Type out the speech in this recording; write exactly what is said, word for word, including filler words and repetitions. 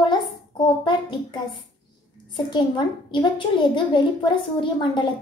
Nicolaus Copernicus. Second one, இவற்றுள் எது வெளிப்புற சூரிய மண்டலத்தில்?